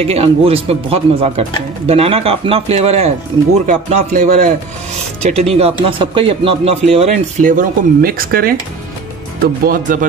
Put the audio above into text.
कि अंगूर इसमें बहुत मज़ा करते हैं। बनाना का अपना फ्लेवर है, अंगूर का अपना फ्लेवर है, चटनी का अपना, सबका ही अपना अपना फ्लेवर है। इन फ्लेवरों को मिक्स करें तो बहुत ज़बरदस्त।